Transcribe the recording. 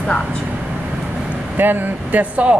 Starch. Then that's all.